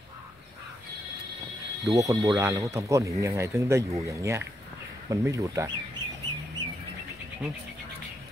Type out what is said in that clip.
ดูว่าคนโบราณเราก็ทำก้อนหินยังไงถึงได้อยู่อย่างเงี้ย มันไม่หลุดอ่ะ